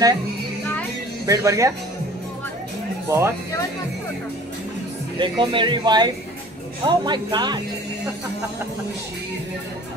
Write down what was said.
पेट भर गया बहुत. देखो मेरी wife, oh my God.